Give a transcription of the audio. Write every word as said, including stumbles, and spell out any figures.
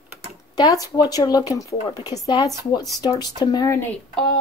That's what you're looking for, because that's what starts to marinate all.